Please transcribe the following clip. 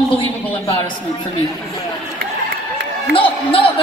Unbelievable embarrassment for me. Not.